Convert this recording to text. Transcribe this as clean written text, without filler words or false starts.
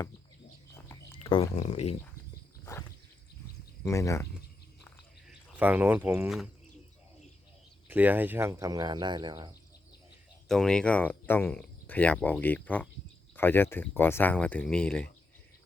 ก็อีก ไม่นาน ฝั่งโน้นผม เคลียร์ให้ช่างทำงานได้แล้วครับ ตรงนี้ก็ต้องขยับออกอีกเพราะเขาจะถึงก่อสร้างมาถึงนี่เลย